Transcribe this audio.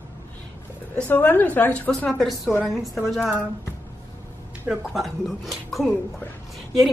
Stavo guardando, mi sembrava che ci fosse una persona, mi stavo già preoccupando. Comunque, ieri.